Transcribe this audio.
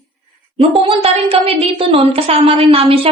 Nung pumunta rin kami dito noon, kasama rin namin siya.